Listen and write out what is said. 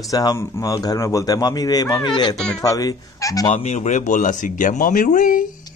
उससे हम घर में बोलते हैं मम्मी रे मम्मी रे, तो मिठवा भी मम्मी रे बोलना सीख गया, मम्मी रे।